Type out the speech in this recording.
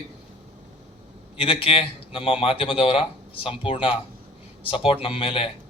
ಇದಕ್ಕೆ ನಮ್ಮ ಮಾಧ್ಯಮದವರ ಸಂಪೂರ್ಣ ಸಪೋರ್ಟ್ ನಮ್ಮ ಮೇಲೆ.